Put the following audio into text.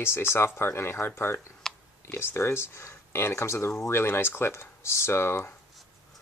A soft part and a hard part. Yes, there is. And it comes with a really nice clip. So